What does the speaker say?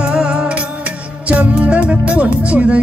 ചന്ദന പൊൻചിത.